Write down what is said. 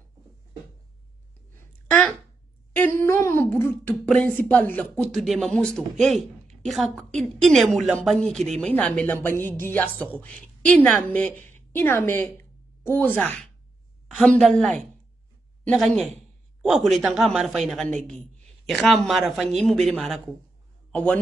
Ah, e nom bruto principal la kutu de mamusto. Hey, i nemu lambanyi kire ma ina me lambanyi gi ya soko. Ina me koza hamdallah na ganye wa kule tanga mara fa ina kanegi. E xa mara fa nyi mu bere marako. Awa.